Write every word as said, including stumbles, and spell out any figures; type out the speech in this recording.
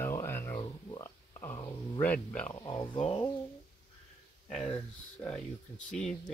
And a, a red bell, although, as uh, you can see,